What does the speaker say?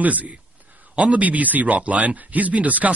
Lizzy. On the BBC Rockline, he's been discussing.